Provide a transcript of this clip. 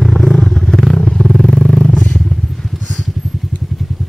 (no speech)